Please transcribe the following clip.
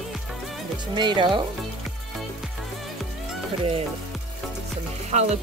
The tomato. Put in some